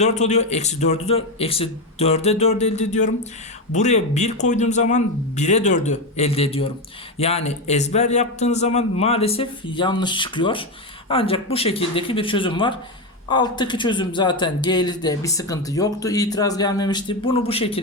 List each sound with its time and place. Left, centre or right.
0.0 s a man's voice: centre